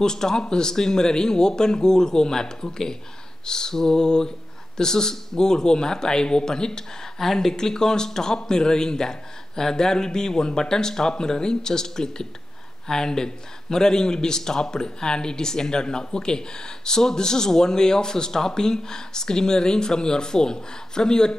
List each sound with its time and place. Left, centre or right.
0.0 s speech: left